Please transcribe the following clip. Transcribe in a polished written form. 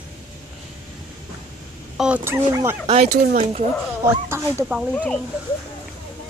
Oh, toi le Minecraft. Oh, t'arrêtes de parler, toi.